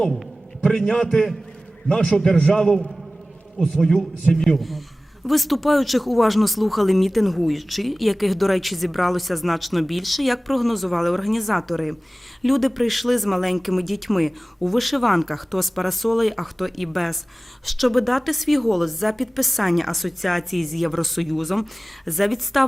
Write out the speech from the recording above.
Прийняти нашу державу у свою сім'ю. Виступаючих уважно слухали мітингуючі, яких, до речі, зібралося значно більше, як прогнозували організатори. Люди прийшли з маленькими дітьми, у вишиванках, хто з парасолею, а хто і без, щоби дати свій голос за підписання асоціації з Євросоюзом, за відставку.